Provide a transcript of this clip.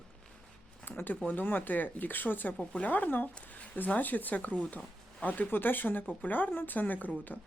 Типу, думати, якщо це популярно, значить, це круто. А типу, те, що не популярно, це не круто.